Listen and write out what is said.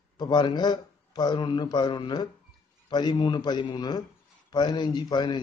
இப்போ பாருங்கள், 11 11, 13 13, 15 15.